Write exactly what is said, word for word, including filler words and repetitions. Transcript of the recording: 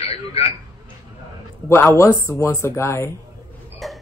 Are you a guy? Well, I was once a guy.